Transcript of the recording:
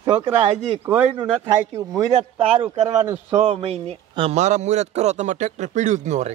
છોકરા હજી કોઈનું ન થાક્યું, મુહૂર્ત તારું કરવાનું 100 મહિને. હા, મારા મુહૂર્ત કરો, તમારે ટ્રેક્ટર પીડ્યું જ ન રહે.